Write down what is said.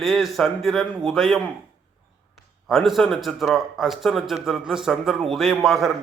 சந்திரன் உதயம் அனுச நட்சத்திரம், அஸ்த நட்சத்திரத்தில் சந்திரன் உதயமாகிற.